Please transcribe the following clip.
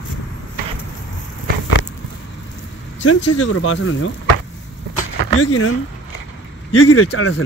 전체적으로 봐서는요, 여기는 여기를 잘라서.